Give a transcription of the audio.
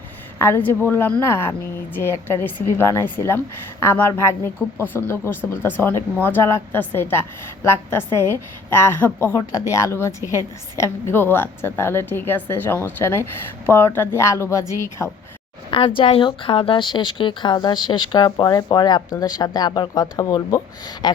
আর ওই যে বললাম না, আমি যে একটা রেসিপি বানাইছিলাম, আমার ভাগ্নি খুব পছন্দ করছে, বলতেছে অনেক মজা লাগতেছে, এটা লাগতেছে, পরোটা দিয়ে আলু ভাজি খাইতেছে। আমি ও আচ্ছা তাহলে ঠিক আছে, সমস্যা নেই, পরোটা দিয়ে আলু ভাজিই খাও। আর যাই হোক, খাওয়া দাওয়া শেষ করি। খাওয়া দাওয়া শেষ করার পরে পরে আপনাদের সাথে আবার কথা বলবো।